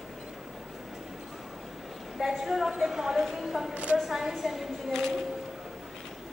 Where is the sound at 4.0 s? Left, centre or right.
Centre.